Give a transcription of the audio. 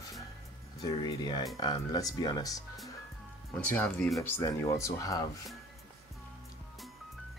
The radii, and let's be honest, once you have the ellipse, then you also have